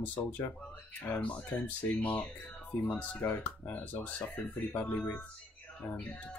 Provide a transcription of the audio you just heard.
Soldier. I came to see Mark a few months ago as I was suffering pretty badly with depression.